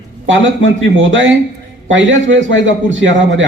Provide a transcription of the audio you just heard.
पालकमंत्री महोदय पहिल्याच वेळेस वैजापूर शहरामध्ये.